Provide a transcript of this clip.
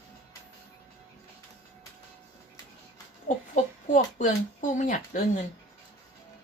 พวกเปลืองพวกไม่อยากเรื่องเงิน